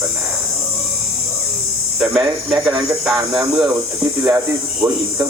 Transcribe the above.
ปัญหา แต่แม้กระนั้นก็ตามนะ เมื่ออาทิตย์ที่แล้วที่หัวหินเครื่อง